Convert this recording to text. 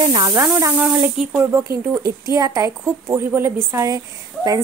নাজানো ডাঙৰ হ'লে কি কৰিব, কিন্তু এতিয়া তাই খুব পঢ়িবলৈ বিচাৰে।